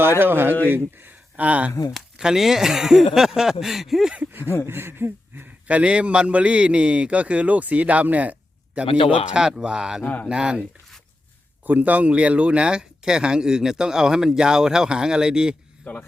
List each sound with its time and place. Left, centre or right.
0.2 s speech: right
0.7 s a sound: right
1.5 s a man's voice: right
2.1 s speech: centre
4.6 s speech: right
5.6 s a man's voice: right
10.0 s speech: left
10.2 s a man's voice: right
11.6 s speech: right; by 15.5 s centre
15.8 s speech: left